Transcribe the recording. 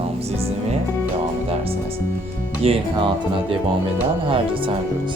Kanalımızı izlemeye devam edersiniz. Yayın hayatına devam eden her geçen gün.